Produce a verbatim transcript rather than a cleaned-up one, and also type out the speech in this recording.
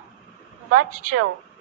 बच्चों।